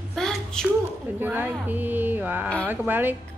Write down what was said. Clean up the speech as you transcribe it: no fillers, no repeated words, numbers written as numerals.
Baju. Baju lagi. Wow, kebalik.